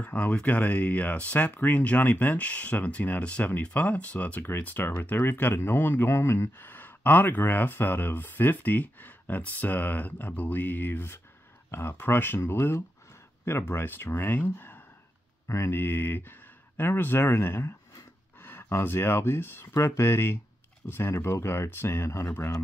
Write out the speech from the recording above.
We've got a Sap Green Johnny Bench, 17 out of 75, so that's a great start right there. We've got a Nolan Gorman autograph out of 50. That's, I believe, Prussian Blue. We've got a Brice Turang, Randy Arozarena, Ozzie Albies, Brett Baty, Xander Bogaerts, and Hunter Brown.